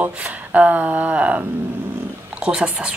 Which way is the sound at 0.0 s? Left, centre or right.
Right.